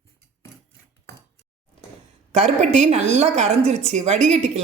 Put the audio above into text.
கருப்பட்டி நல்லா கரைஞ்சிருச்சு, வடிகட்டிக்கலாம்.